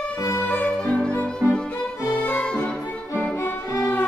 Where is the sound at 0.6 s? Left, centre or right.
Centre.